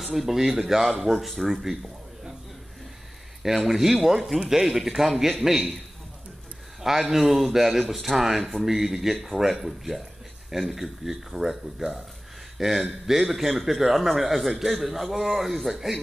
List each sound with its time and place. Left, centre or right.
0.0 s speech: centre
3.4 s a man's voice: centre
5.4 s a man's voice: right
6.8 s speech: centre
12.5 s a man's voice: centre